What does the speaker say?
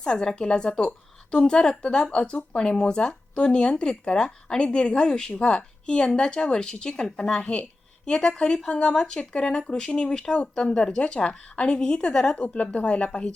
साजरा केला जातो. तुमचा रक्तदाब अचूकपणे मोजा, तो नियंत्रित करा आणि दीर्घायुषी व्हा, ही यंदाच्या वर्षीची कल्पना आहे. येत्या खरीप हंगामात शेतकऱ्यांना कृषी निविष्ठा उत्तम दर्जाच्या आणि विहित दरात उपलब्ध व्हायला पाहिजे.